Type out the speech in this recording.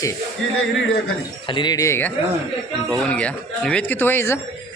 ही ready आहे खाली. खाली रेडी आहे का? बघून घ्या. वेत किती व्हायचं?